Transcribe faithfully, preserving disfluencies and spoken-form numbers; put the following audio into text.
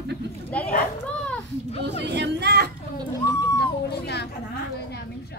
Dalian mo! two C M na! Nahuli na. Nahuli namin siya.